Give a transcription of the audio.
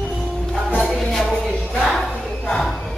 Пока ты меня будешь ждать или как?